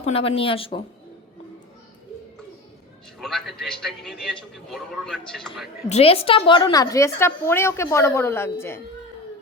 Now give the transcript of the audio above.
তখন আবার নিয়ে আসবো। সোনাকে ড্রেসটা কিনে দিয়েছো, কি বড় বড় লাগছে সোনাকে। ড্রেসটা বড় না, ড্রেসটা পরে ওকে বড় বড় লাগছে।